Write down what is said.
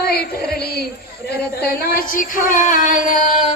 ठरली रतनाची खाण.